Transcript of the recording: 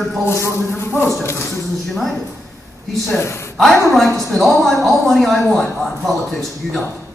Paul Shortman proposed test of Citizens United. He said, I have a right to spend all money I want on politics, you don't.